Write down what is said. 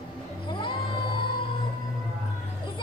Hello? Is